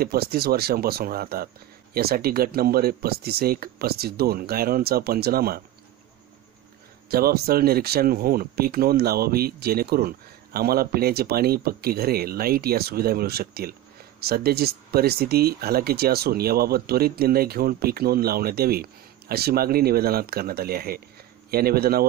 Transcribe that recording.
ते 35 वर्षांपासून राहतात. यासाठी गट नंबर 35-1, 35-2 गायरानचा पंचनामा जबाबस्थळ निरीक्षण होऊन पीक नोंद लावावी, जेणेकरून आम्हाला पिण्याचे पाणी, पक्की घरे, लाईट या सुविधा मिळू शकतील. सध्याची परिस्थिती हलाखीची असून याबाबत त्वरित निर्णय घेऊन पीक नोंद लावण्यात यावी, अशी मागणी निवेदनात करण्यात आली आहे. या निवेदनावर.